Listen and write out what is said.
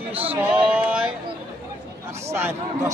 6 আর 4 10।